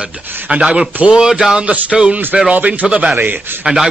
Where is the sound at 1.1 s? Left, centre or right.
Centre.